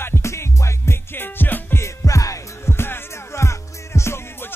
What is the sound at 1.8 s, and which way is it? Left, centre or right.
Music, left.